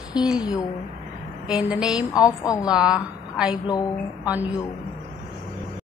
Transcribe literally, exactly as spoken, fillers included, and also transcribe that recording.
Heal you. In the name of Allah, I blow on you.